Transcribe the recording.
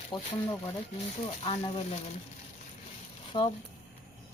পছন্দ করে, কিন্তু আনঅ্যাভেলেবেল সব।